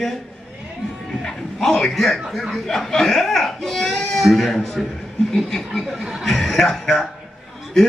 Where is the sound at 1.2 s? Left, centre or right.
Centre.